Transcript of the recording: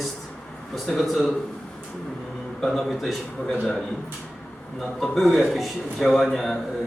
Bo z tego, co panowie tutaj się wypowiadali, no to były jakieś działania.